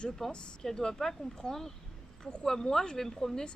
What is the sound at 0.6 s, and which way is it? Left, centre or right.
A woman's voice, centre.